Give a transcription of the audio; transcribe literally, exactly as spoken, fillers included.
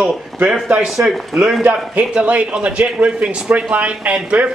Birthday Suit loomed up, hit the lead on the Jet Roofing sprint lane, and Birthday